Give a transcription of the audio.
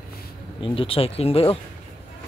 Nindot cycling ba oh.